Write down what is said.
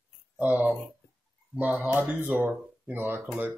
My hobbies are, I collect